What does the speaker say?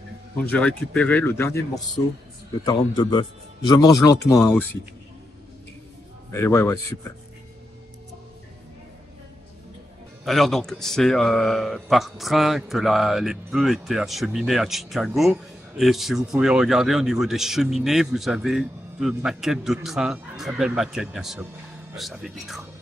Donc j'ai récupéré le dernier morceau de tarente de bœuf. Je mange lentement, hein, aussi. Mais ouais, super. Alors donc, c'est par train que les bœufs étaient acheminés à Chicago. Et si vous pouvez regarder au niveau des cheminées, vous avez deux maquettes de train, très belles maquettes bien sûr. Vous savez, des trains.